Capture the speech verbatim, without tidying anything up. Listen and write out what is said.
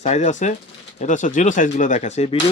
Size আছে, এটা হচ্ছে জিরো সাইজগুলো দেখাচ্ছে এই ভিডিও।